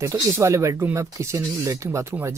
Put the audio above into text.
तो इस वाले बेडरूम में आप kitchen, latrine, bathroom.